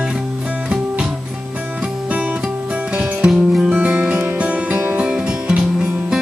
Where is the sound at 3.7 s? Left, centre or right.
Right.